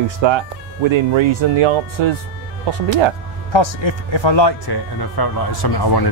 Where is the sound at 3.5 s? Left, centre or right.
Left.